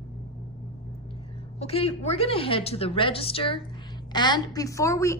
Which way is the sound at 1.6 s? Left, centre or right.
Left.